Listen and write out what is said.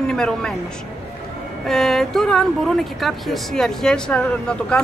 Ενημερωμένος. Τώρα αν μπορούν και κάποιες οι αρχές να το κάνουν.